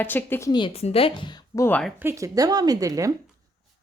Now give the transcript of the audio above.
Gerçekteki niyetinde bu var. Peki devam edelim.